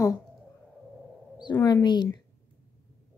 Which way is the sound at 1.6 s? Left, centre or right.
Left.